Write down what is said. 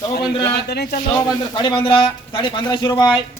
15.25, 15.25, 15.5, 1550 रुपये.